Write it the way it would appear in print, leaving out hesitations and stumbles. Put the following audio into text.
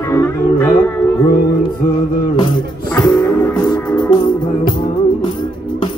Further up, growing further up, steps one by one.